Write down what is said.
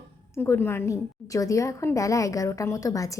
Good morning. যদিও এখন বেলা 11টা মতো বাজে।